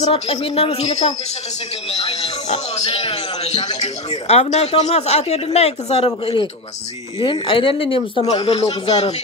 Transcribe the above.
ምዝራብ ጠፊእና መሲልካ? ኣብ ናይ ቶማስ ኣትየ ድላይ ክዛረብ ክእል እየ፣ ግን ኣይደልን እየ ምስ ተማቑ ዘለዉ ክዛረብ።